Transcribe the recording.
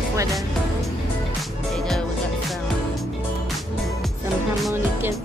Weather. There you go, we got some harmonicas.